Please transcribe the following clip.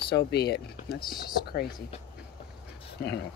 So be it. That's just crazy.